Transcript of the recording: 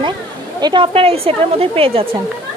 এটা আপনারা এই সেটের মধ্যে পেয়ে যাচ্ছেন।